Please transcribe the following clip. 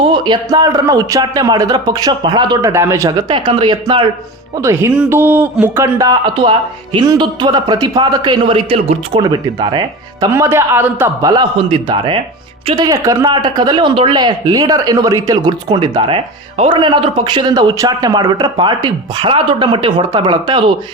ಯತ್ನಾಳ್ರನ್ನ ಉಚ್ಚಾಟನೆ ಮಾಡಿದ್ರೆ ಪಕ್ಷ ಬಹಳ ದೊಡ್ಡ ಡ್ಯಾಮೇಜ್ ಆಗುತ್ತೆ. ಯಾಕಂದ್ರೆ ಯತ್ನಾಳ್ ಒಂದು ಹಿಂದೂ ಮುಖಂಡ ಅಥವಾ ಹಿಂದುತ್ವದ ಪ್ರತಿಪಾದಕ ಎನ್ನುವ ರೀತಿಯಲ್ಲಿ ಗುರುತಿಸ್ಕೊಂಡು ಬಿಟ್ಟಿದ್ದಾರೆ, ತಮ್ಮದೇ ಆದಂಥ ಬಲ ಹೊಂದಿದ್ದಾರೆ, ಜೊತೆಗೆ ಕರ್ನಾಟಕದಲ್ಲಿ ಒಂದೊಳ್ಳೆ ಲೀಡರ್ ಎನ್ನುವ ರೀತಿಯಲ್ಲಿ ಗುರುತಿಸ್ಕೊಂಡಿದ್ದಾರೆ. ಅವರನ್ನೇನಾದರೂ ಪಕ್ಷದಿಂದ ಉಚ್ಚಾಟನೆ ಮಾಡಿಬಿಟ್ರೆ ಪಾರ್ಟಿ ಬಹಳ ದೊಡ್ಡ ಮಟ್ಟಿಗೆ ಹೊಡೆತ ಬೀಳುತ್ತೆ. ಅದು.